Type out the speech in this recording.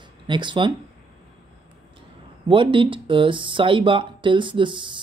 Next one. What did Saiba tells the